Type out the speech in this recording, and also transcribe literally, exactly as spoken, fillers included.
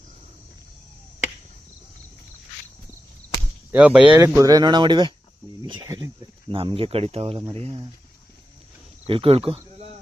ಯಾವ ಭಯ ಹೇಳಿ ಕುದುರೆ ನೋಡ ಮಾಡಿವೆ. ನಮಗೆ ಕಡಿತಾವಲ್ಲ ಮರಿಯ. ಇಳ್ಕೊ ಇಳ್ಕೊ.